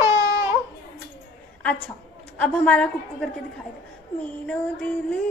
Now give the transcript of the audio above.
अच्छा, अब हमारा कुक्कू करके दिखाएगा। मेरा दिल।